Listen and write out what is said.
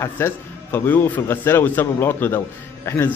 حساس، فبيوقف الغسالة ويسبب العطل دوت. إحنا.